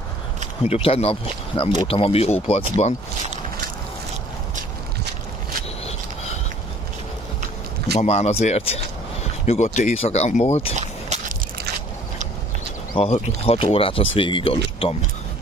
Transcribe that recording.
Mondjuk tegnap nem voltam a biópacban. Mamán azért nyugodt éjszakám volt. A 6 órát azt végig aludtam.